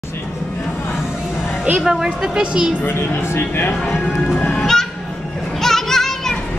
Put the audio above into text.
Ava, where's the fishies? Going in your seat now?